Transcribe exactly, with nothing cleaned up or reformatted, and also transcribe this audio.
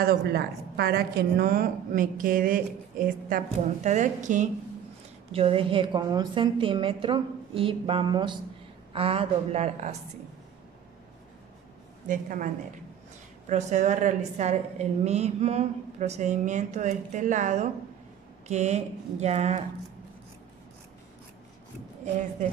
Doblar para que no me quede esta punta de aquí. Yo dejé con un centímetro y vamos a doblar así, de esta manera. Procedo a realizar el mismo procedimiento de este lado que ya es de